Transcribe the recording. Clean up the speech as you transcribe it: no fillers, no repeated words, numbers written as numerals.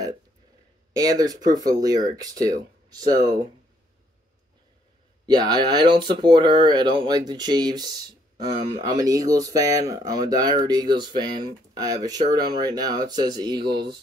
And there's proof of lyrics, too. So, yeah, I don't support her. I don't like the Chiefs. I'm an Eagles fan. I'm a diehard Eagles fan. I have a shirt on right now. It says Eagles.